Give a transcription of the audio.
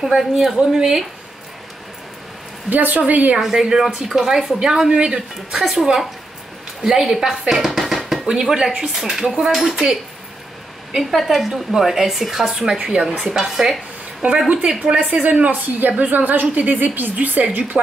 On va venir remuer. Bien surveiller, hein, avec le lentilles corail, il faut bien remuer très souvent. Là, il est parfait au niveau de la cuisson. Donc, on va goûter une patate douce. Bon, elle s'écrase sous ma cuillère, donc c'est parfait. On va goûter pour l'assaisonnement s'il y a besoin de rajouter des épices, du sel, du poivre.